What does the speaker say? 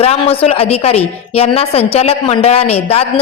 ग्राम महसूल अधिकारी यांना संचालक मंडळाने दाद न.